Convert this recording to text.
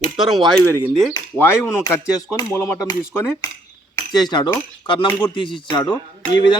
ఉత్తరం వాయువు పెరిగింది. వాయువును కట్ చేసుకొని మూలమట్టం తీసుకొని చేసినాడు. కర్ణం కూడా తీసి ఇచ్చినాడు. ఈ విధంగా.